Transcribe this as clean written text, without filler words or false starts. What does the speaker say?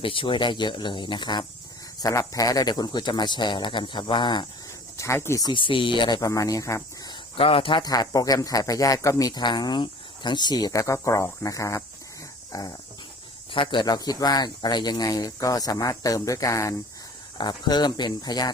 ไปช่วยได้เยอะเลยนะครับ สำหรับแพ้แล้วเดี๋ยวคุณครูจะมาแชร์แล้วกันครับว่าใช้กี่ซีซีอะไรประมาณนี้ครับ ก็ถ้าถ่ายโปรแกรมถ่ายพยาธิก็มีทั้งฉีดแล้วก็กรอกนะครับ ถ้าเกิดเราคิดว่าอะไรยังไงก็สามารถเติมด้วยการ เพิ่มเป็นพยาธิ